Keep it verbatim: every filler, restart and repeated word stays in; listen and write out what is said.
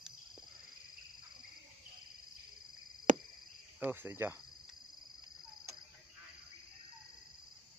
អូស្អីចា។